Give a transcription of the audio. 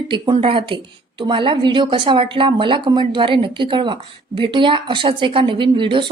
टिकून राहते. तुम्हाला व्हिडिओ कसा वाटला मला कमेंटद्वारे नक्की कळवा. भेटूया अशाच एका नवीन व्हिडिओ.